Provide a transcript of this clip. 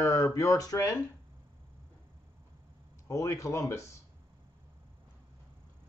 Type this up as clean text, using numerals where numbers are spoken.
Bjorkstrand. Holy Columbus.